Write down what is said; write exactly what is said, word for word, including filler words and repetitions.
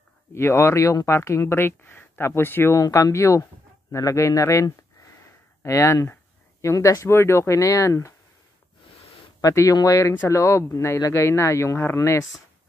Or yung parking brake. Tapos yung cambio, nalagay na rin. Ayan. Yung dashboard, okay na yan. Pati yung wiring sa loob, nailagay na yung harness.